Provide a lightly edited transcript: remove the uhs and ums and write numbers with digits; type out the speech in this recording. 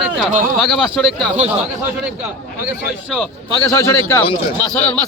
টাকা, পাকা 500 টাকা, পাকা 600 টাকা, পাকা 600, পাকা 600 টাকা। মাছ।